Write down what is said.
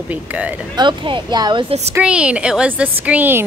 Be good. Okay, yeah, it was the screen. It was the screen.